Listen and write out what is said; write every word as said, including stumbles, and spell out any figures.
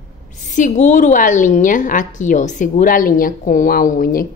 Seguro a linha aqui, ó, seguro a linha com a unha.